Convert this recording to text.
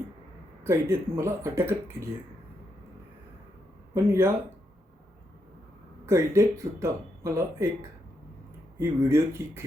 कैदेत मला अटकच केली आहे. पण या कैदेतसुद्धा मला एक ही व्हिडिओची.